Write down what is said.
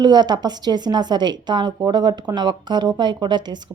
తపస్సు చేసినా సరే తాను కూడగట్టుకున్న ఒక్క రూపాయి కూడా తీసుకు.